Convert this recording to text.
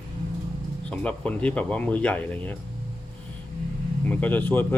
สำหรับคนที่แบบว่ามือใหญ่อะไรเงี้ย มันก็จะช่วยเพิ่ม